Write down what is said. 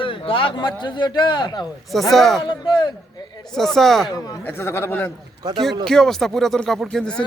দাগ মারছে যে এটা। চাচা, চাচা, কথা বলেন। কি অবস্থা? পুরাতন কাপড় কিনতেছেন?